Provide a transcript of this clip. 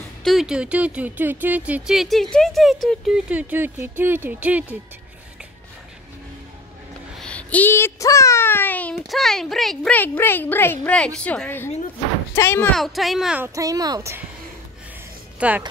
И time, time, break, break, break, break, break, все. Time out, time out, time out. Так.